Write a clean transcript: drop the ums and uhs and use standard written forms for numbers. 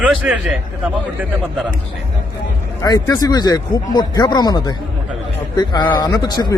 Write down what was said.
सगळं श्रेय जे आहे ते तमाम मुद्द्यातल्या मतदारांचं श्रेय आहे. हा ऐतिहासिक विजय आहे, खूप मोठ्या प्रमाणात आहे. मोठा विजय. अनपेक्षित.